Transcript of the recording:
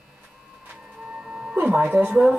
We might as well